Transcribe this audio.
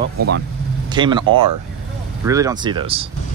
Oh, hold on. Cayman R. Really don't see those.